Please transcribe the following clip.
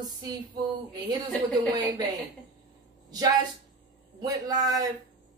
Seafood. They hit us with the Wang Bang. Josh went live.